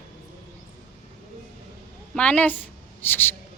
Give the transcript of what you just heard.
मानस.